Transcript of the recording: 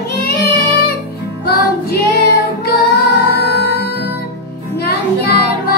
Bym jiw kut. Ngan ïai